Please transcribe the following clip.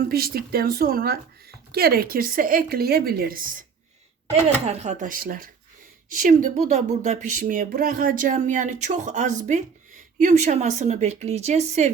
Piştikten sonra gerekirse ekleyebiliriz. Evet arkadaşlar. Şimdi bu da burada pişmeye bırakacağım. Yani çok az bir yumuşamasını bekleyeceğiz.